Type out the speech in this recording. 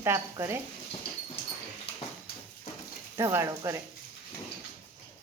તાપ કરે, ધવાડો કરે.